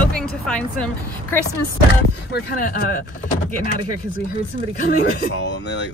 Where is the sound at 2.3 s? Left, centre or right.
Left.